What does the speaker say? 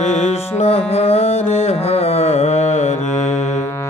Krishna Hare Hare.